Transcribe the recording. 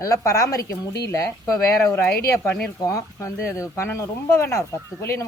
நல்லா பராமரிக்க முடியல. இப்போ வேற ஒரு ஐடியா பண்ணியிருக்கோம். வந்து அது பண்ணணும். ரொம்ப வேண்டாம், ஒரு 10 கோழி.